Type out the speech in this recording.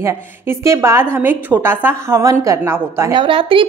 है। इसके बाद हमें एक छोटा सा हवन करना होता है। नवरात्रि।